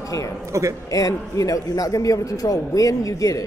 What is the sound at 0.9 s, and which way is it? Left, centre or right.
A man's voice, left.